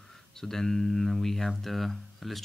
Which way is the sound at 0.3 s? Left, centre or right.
Centre.